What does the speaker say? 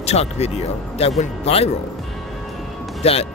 TikTok video that went viral that